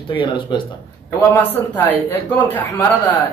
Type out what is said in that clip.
Tagayana la isku haystaa. Waa mahadsan tahay. Gobolka Axmaarada.